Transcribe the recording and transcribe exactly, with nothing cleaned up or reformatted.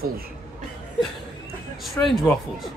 Strange waffles.